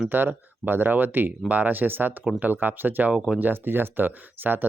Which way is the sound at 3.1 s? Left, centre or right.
Right.